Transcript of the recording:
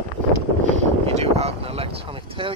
You do have an electronic tailgate.